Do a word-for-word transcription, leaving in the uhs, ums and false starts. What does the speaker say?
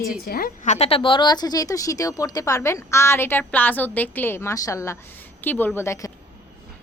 হ্যাঁ, হাতাটা বড় আছে যেহেতু শীতেও পরতে পারবেন। আর এটার প্লাজো দেখলে মাশাআল্লাহ কি বলবো, দেখেন।